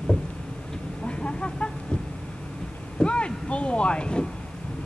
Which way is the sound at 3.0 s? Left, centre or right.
Left.